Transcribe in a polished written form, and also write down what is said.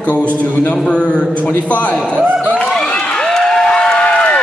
Goes to number 25. That's Nate.